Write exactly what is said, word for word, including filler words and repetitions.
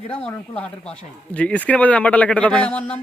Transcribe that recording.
গ্রাম, অরণখোলা হাটের পাশেই। জি, স্ক্রিনে বাজে নাম্বারটা লেখাটা আপনার। এটাই আমার নাম।